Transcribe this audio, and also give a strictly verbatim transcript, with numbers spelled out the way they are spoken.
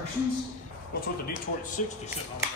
What's with the Detroit sixty sitting on the